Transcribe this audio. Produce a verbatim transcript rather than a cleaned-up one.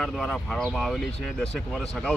દ્વારા ફાળવવામાં આવેલી છે. દસેક વર્ષ અગાઉ.